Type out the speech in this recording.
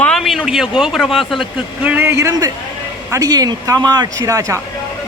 சுவாமியினுடைய கோபுர வாசலுக்கு கீழே இருந்து அடியேன் காமாட்சி ராஜா.